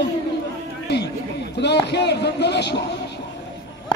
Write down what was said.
خدای خیر، زلزله شوه.